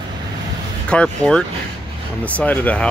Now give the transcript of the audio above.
Carport on the side of the house.